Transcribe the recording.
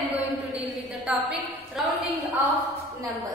I am going to deal with the topic rounding of numbers.